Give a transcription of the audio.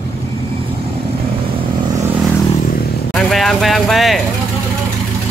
Hăng bĕ, hăng bĕ, hăng bĕ.